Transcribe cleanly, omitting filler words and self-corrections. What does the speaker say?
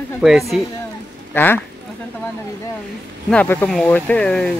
Pues sí. ¿Ah? No están tomando videos. No, pues como este.